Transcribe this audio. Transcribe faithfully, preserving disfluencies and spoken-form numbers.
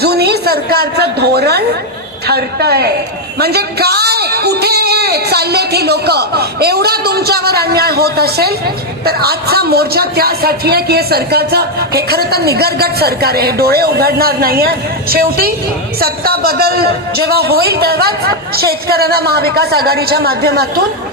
अजूनही सरकारचं धोरण ठरतंय. म्हणजे काय, कुठे चालले ती लोक? एवढा तुमच्यावर अन्याय होत असेल तर आजचा मोर्चा त्यासाठी आहे की हे सरकारचं, हे खरं तर निगरगट सरकार आहे, हे डोळे उघडणार नाहीये. शेवटी सत्ता बदल जेव्हा होईल तेव्हाच शेतकऱ्यांना महाविकास आघाडीच्या माध्यमातून.